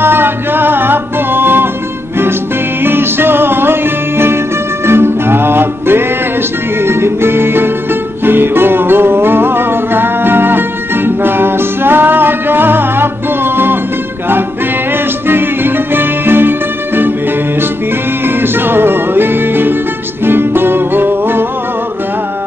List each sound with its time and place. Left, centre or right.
0.0 s music: right
2.8 s music: right
15.2 s music: right
18.2 s music: right